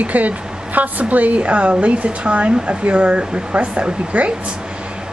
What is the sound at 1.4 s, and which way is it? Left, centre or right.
Speech, right.